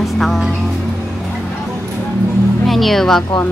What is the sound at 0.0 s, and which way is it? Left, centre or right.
Music, centre.